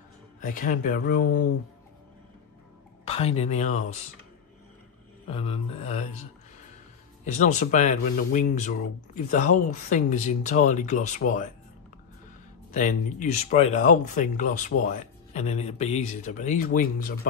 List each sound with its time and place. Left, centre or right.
0.5 s speech: left
3.1 s speech: centre
5.2 s speech: centre
7.3 s speech: left
12.7 s speech: left